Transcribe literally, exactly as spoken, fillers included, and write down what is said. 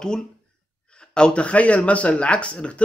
طول، أو تخيل مثلا العكس، انك.